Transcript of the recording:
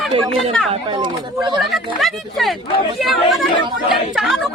এগিয়ে যান, পায়ে পায়ে লেগে। স্কুলগুলোকে তুলে দিচ্ছে, দিয়ে আমাদেরকে বলছে চা।